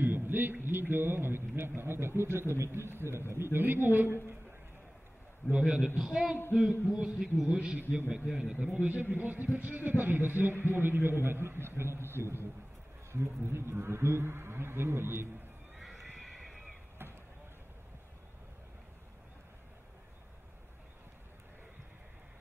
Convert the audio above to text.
Les lignes d'or avec une mère par Alberto Giacometti, c'est la famille de Rigoureux. Lauréat de 32 courses rigoureux chez Guillaume Macaire et notamment deuxième du Grand Steeplechase de Paris. Voici donc pour le numéro 28 qui se présente ici au trot sur le ring numéro 2, Marine Gallo-Allier.